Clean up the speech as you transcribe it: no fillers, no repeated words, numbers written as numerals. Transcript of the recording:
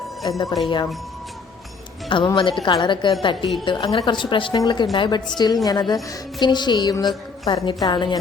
എന്താ പറയുക, അവൻ വന്നിട്ട് കളറൊക്കെ തട്ടിയിട്ട് അങ്ങനെ കുറച്ച് പ്രശ്നങ്ങളൊക്കെ ഉണ്ടായി. ബട്ട് സ്റ്റിൽ ഞാനത് ഫിനിഷ് ചെയ്യുമെന്ന് പറഞ്ഞിട്ടാണ് ഞാൻ.